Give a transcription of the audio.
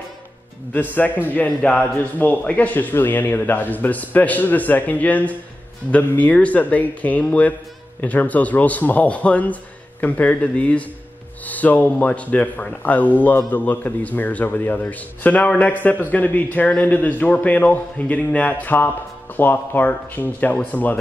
The second gen Dodges, well, I guess just really any of the Dodges, but especially the second gens, the mirrors that they came with in terms of those real small ones compared to these, so much different. I love the look of these mirrors over the others. So now our next step is going to be tearing into this door panel and getting that top cloth part changed out with some leather.